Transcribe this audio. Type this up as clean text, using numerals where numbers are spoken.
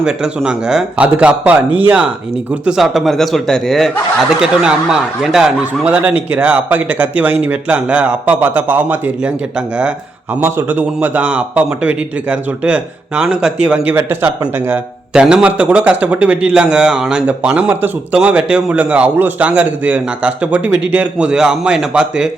வெட்டுறேன்னு சொன்னாங்க. அதுக்கு அப்பா நீயா இன்னைக்கு குருத்து சாப்பிட்ட மாதிரி தான் சொல்லிட்டாரு. அதை கேட்டோன்னே அம்மா, ஏண்டா நீ சும்மா தான்டா நிற்கிற, அப்பா கிட்ட கத்தி வாங்கி நீ வெட்டலாம்ல, அப்பா பார்த்தா பாவமா தெரியலையான்னு கேட்டாங்க. அம்மா சொல்கிறது உண்மைதான், அப்பா மட்டும் வெட்டிட்டு இருக்காருன்னு சொல்லிட்டு நானும் கத்தியை வாங்கி வெட்ட ஸ்டார்ட் பண்ணிட்டேங்க. தென்னை மரத்தை கூட கஷ்டப்பட்டு வெட்டிடலாங்க, ஆனால் இந்த பனை மரத்தை சுத்தமாக வெட்டவே முடியலங்க. அவ்வளோ ஸ்ட்ராங்காக இருக்குது. நான் கஷ்டப்பட்டு வெட்டிகிட்டே இருக்கும்போது அம்மா என்னை பார்த்து,